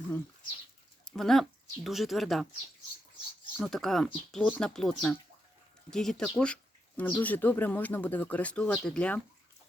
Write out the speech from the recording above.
Вона дуже тверда, ну така плотна-плотна. Її також дуже добре можна буде використовувати для